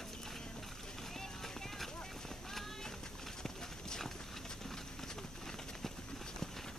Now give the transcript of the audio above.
Medium and taken out. Yep.